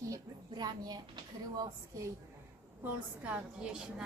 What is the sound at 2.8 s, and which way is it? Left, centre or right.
A woman's voice, centre.